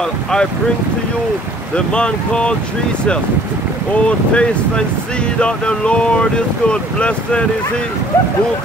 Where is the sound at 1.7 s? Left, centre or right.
Centre.